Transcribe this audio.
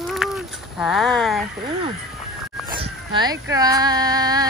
Hi. Hi, Cry.